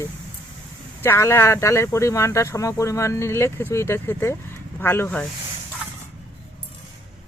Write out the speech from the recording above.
চাল আর ডালের পরিমাণটা সম পরিমাণ নিলে খিচুড়িটা খেতে ভালো হয়।